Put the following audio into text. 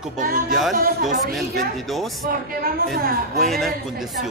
Copa Mundial 2022 en buena condición.